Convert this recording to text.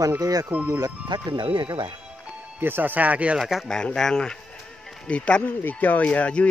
Quanh cái khu du lịch Thác Trinh Nữ nha các bạn. Kia xa xa kia là các bạn đang đi tắm, đi chơi dưới.